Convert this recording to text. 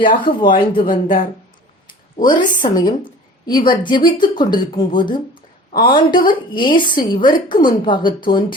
வாழ்ந்து வந்தார். ஒரு சமயம் இவர் ஜெபித்துக் கொண்டிருக்கும் போது ஆண்டவர் இயேசு இவருக்கு முன்பாக தோன்றி.